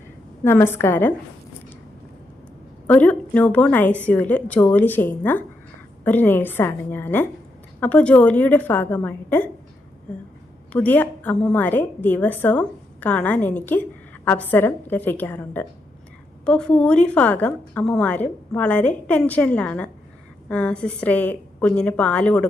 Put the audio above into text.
നമസ്കാരം. ഒരു ന്യൂബോൺ ICUവിൽ ജോലി ചെയ്യുന്ന ഒരു നേഴ്സാണ് ഞാൻ. അപ്പോൾ ജോലിയുടെ ഭാഗമായിട്ട് പുതിയ അമ്മമാരെ ദിവസവും കാണാൻ എനിക്ക് അവസരം ലഭിക്കാറുണ്ട്. അപ്പോൾ ഭൂരിഭാഗം അമ്മമാരും വളരെ ടെൻഷനിലാണ്. സിസ്റ്ററെ, കുഞ്ഞിന് പാല്.